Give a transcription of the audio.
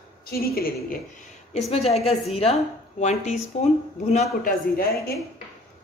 चीनी के लिए लेंगे। इसमें जाएगा ज़ीरा 1 टीस्पून, भुना कुटा ज़ीरा है ये।